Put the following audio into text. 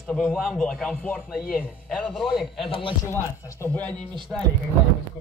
Чтобы вам было комфортно ездить. Этот ролик — это мотивация, чтобы вы о ней мечтали и когда-нибудь.